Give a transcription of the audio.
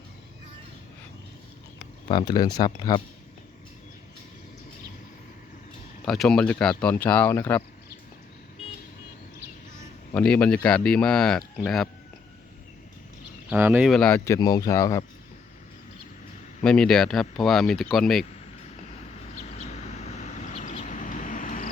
ฟาร์มเจริญทรัพย์ครับ พาชมบรรยากาศตอนเช้านะครับ วันนี้บรรยากาศดีมากนะครับ ขณะนี้เวลา7 โมงเช้าครับ ไม่มีแดดครับ เพราะว่ามีแต่ก้อนเมฆ